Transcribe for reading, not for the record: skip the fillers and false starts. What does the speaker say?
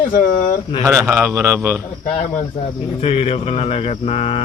Sir. अरे हा, बरोबर. अरे काय माणसं आहात तुम्ही? इथे व्हिडिओ कोणा लागत ना.